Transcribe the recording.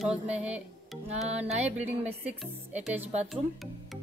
House में है, नए बिल्डिंग में 6 अटैच बाथरूम।